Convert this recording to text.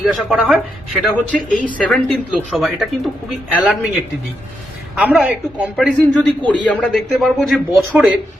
জিজ্ঞাসা করা হয়, সেটা হচ্ছে এই 17th Lok Sabha. এটা কিন্তু খুবই অ্যালার্মিং একটি দিক। আমরা একটু কম্প্যারিজন যদি করি, আমরা দেখতে পারবো যে বছরে